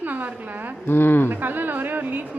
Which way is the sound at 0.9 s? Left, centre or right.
Left.